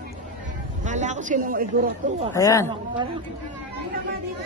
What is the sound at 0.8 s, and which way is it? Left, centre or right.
Speech, right.